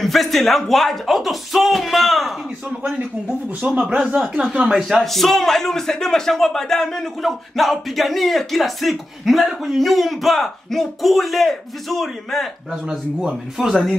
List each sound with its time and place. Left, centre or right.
0.0 s a man's voice: centre
3.6 s speech: centre
4.1 s a man's voice: centre
4.6 s speech: centre
5.0 s a man's voice: centre
12.8 s a man's voice: centre